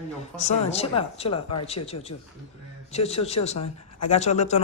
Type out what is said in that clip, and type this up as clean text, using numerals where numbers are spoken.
Son, chill out, chill out. All right, chill, chill, chill. Chill, chill, chill, son. I got your lip on.